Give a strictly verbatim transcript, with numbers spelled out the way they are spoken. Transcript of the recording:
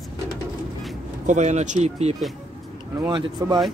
Cover you not cheap, people. I don't want it for buy.